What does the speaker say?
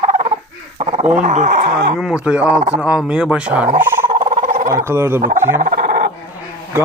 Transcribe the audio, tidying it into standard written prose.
14 tane yumurtayı altına almayı başarmış. Şu arkalara da bakayım.